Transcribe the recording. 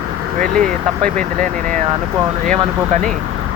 వెళ్ళి తప్పైపోయిందిలే, నేనే ఏమనుకోకని.